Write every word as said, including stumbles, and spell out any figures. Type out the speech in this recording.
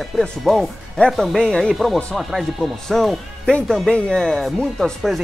É preço bom, é também aí promoção atrás de promoção, tem também é, muitas presentes.